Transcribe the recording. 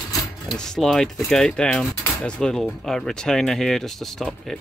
and slide the gate down. There's a little retainer here just to stop it